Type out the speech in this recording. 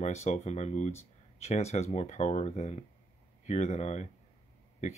Myself and my moods. Chance has more power here than I. It